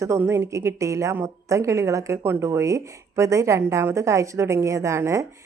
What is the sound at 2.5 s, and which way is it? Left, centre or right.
A woman's voice, right.